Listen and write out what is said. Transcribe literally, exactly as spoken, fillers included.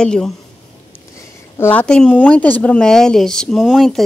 Lá tem muitas bromélias, muitas.